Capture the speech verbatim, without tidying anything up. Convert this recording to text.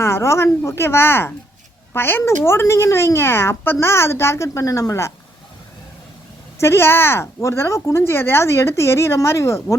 ரோகன் ஓகேவா? பயந்து ஓடுனீங்கன்னு வைங்க, அப்போ தான் அது டார்கெட் பண்ணு நம்மளை. சரியா? ஒரு தடவை குனிஞ்சு எதையாவது எடுத்து எறிகிற மாதிரி.